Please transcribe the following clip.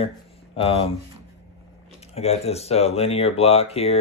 I got this linear block here.